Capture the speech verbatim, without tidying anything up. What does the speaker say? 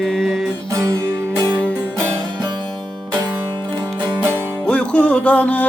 Uykudan.